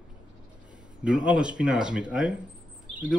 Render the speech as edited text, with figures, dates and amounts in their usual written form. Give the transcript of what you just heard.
We doen alle spinazie met ui. We doen.